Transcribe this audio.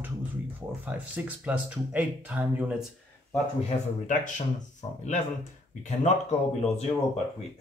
2, 3, 4, 5, 6 plus 2, 8 time units, but we have a reduction from 11. We cannot go below 0, but we